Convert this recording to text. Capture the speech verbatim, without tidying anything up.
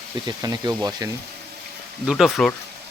রিসেপশানে কেউ বসেনি। দুটো ফ্লোর।